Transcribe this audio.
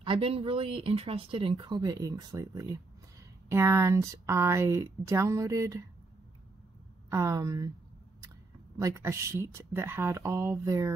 I've been really interested in Qoba inks lately, and I downloaded like a sheet that had all